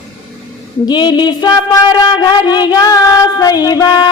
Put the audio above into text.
गेली सपर घरी ग सईबाई.